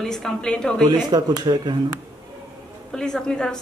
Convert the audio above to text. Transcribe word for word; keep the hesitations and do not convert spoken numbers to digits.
Police complaint हो गई है। पुलिस का कुछ है कहना? पुलिस अपनी तरफ।